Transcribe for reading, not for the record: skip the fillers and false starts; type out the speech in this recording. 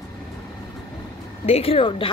देख रहे हो।